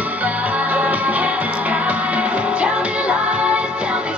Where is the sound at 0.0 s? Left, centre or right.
Right.